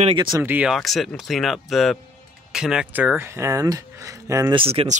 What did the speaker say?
I'm gonna get some deoxit and clean up the connector end, and this is getting